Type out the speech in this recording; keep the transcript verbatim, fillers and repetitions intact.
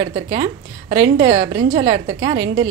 எடுத்திருக்கேன், ரெண்டு பிரிஞ்சல் எடுத்திருக்கேன், ரெண்டு.